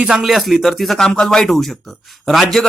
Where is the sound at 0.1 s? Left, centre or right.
Centre.